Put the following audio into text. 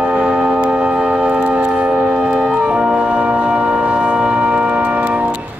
(no speech)